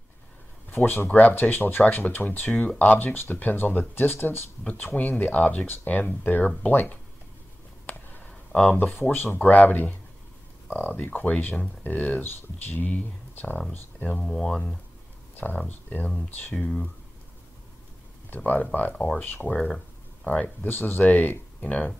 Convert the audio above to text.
The force of gravitational attraction between two objects depends on the distance between the objects and their blank. The force of gravity, the equation is G times M1 times M2 divided by R squared. All right, this is a,